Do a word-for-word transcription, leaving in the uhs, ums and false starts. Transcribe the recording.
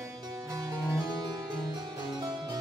(no speech)